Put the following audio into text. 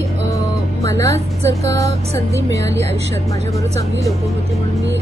मला जर का संधी मिळाली आयुष्यात, माझ्याबरोबर चांगली लोकं होती म्हणून मी.